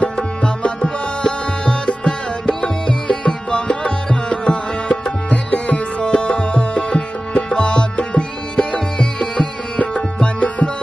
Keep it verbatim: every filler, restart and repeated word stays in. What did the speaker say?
(no speech)